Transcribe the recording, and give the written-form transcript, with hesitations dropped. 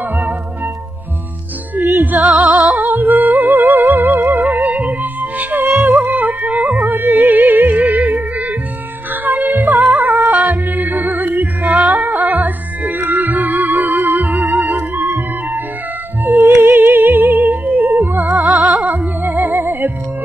순정을 태워버린 한많은 가슴 이왕의.